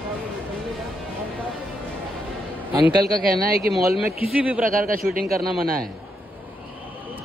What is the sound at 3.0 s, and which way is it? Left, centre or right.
Speech, right.